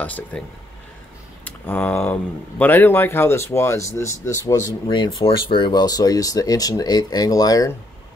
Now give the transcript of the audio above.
Plastic thing. But I didn't like how this was. This wasn't reinforced very well, so I used the 1 1/8 inch angle iron.